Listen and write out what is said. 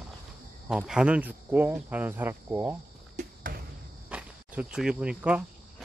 반은 죽고 반은 살았고, 저쪽에 보니까.